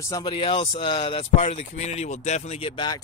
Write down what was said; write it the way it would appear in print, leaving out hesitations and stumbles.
Somebody else that's part of the community will definitely get back.